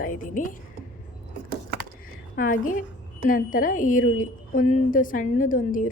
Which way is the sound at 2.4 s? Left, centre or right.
Left.